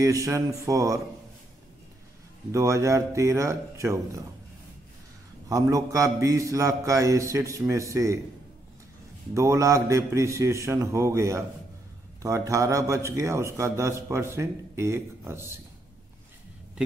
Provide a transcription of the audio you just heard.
For 2013-14 हम लोग का 20 लाख का एसेट्स में से 2 लाख डेप्रिसिएशन हो गया तो 18 बच गया, उसका 10% 180। ठीक।